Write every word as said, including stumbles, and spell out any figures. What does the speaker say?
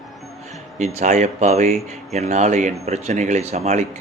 என் சாயப்பாவே, என்னால் என் பிரச்சனைகளை சமாளிக்க.